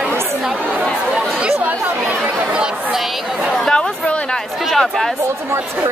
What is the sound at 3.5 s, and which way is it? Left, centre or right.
Chatter, centre.